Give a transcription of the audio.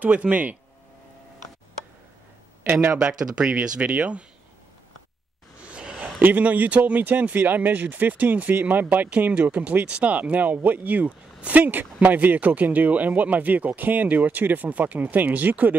With me. And now back to the previous video. Even though you told me 10 feet, I measured 15 feet, my bike came to a complete stop. Now, what you think my vehicle can do and what my vehicle can do are two different fucking things. You could